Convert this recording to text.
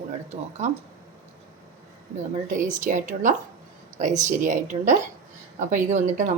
എടുത്ത് നോക്കാം. ഇത് നമ്മൾ ടേസ്റ്റി ആയിട്ടുള്ള റൈസ് ശരിയായിട്ടുണ്ട്. അപ്പോൾ ഇത് വന്നിട്ട്.